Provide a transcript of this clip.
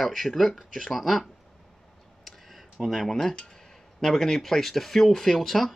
How it should look, just like that. One there, one there. Now we're going to place the fuel filter.